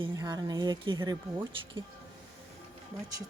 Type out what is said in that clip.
Гарний, які грибочки. Бачите?